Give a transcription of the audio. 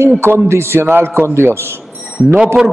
Incondicional con Dios. No por